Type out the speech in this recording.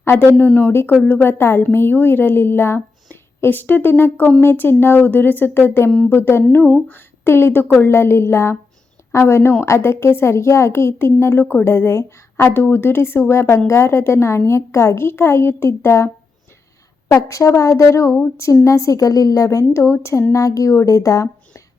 ಅದನ್ನು ನೋಡಿಕೊಳ್ಳುವ ತಾಳ್ಮೆಯೂ ಇರಲಿಲ್ಲ. ಎಷ್ಟು ದಿನಕ್ಕೊಮ್ಮೆ ಚಿನ್ನ ಉದುರಿಸುತ್ತದೆಂಬುದನ್ನೂ ತಿಳಿದುಕೊಳ್ಳಲಿಲ್ಲ. ಅವನು ಅದಕ್ಕೆ ಸರಿಯಾಗಿ ತಿನ್ನಲು ಕೊಡದೆ ಅದು ಉದುರಿಸುವ ಬಂಗಾರದ ನಾಣ್ಯಕ್ಕಾಗಿ ಕಾಯುತ್ತಿದ್ದ. ಪಕ್ಷವಾದರೂ ಚಿನ್ನ ಸಿಗಲಿಲ್ಲವೆಂದು ಚೆನ್ನಾಗಿ ಹೊಡೆದ.